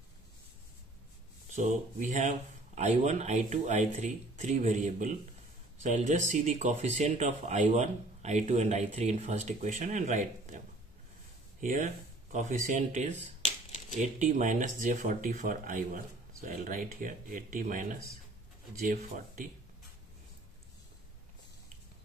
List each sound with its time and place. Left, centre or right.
1.5 s speech: right
11.6 s speech: right